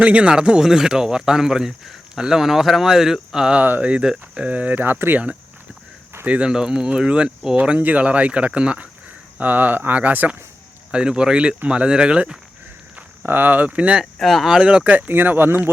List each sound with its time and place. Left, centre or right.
0.0 s speech: centre
3.6 s speech: right
13.0 s speech: right
14.0 s speech: centre
14.6 s speech: centre
14.9 s speech: right